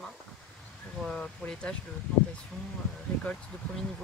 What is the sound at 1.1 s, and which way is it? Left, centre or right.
Speech, centre.